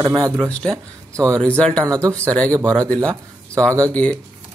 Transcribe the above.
ಕಡಿಮೆ ಆದರೂ ಅಷ್ಟೇ, ಸೊ ರಿಸಲ್ಟ್ ಅನ್ನೋದು ಸರಿಯಾಗಿ ಬರೋದಿಲ್ಲ. ಸೊ ಹಾಗಾಗಿ.